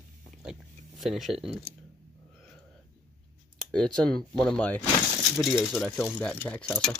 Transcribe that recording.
Like, finish it, and it's in one of my videos that I filmed at Jack's house. I